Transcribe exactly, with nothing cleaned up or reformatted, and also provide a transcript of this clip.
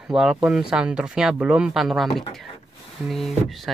Walaupun sunroofnya belum panoramik. Ini bisa.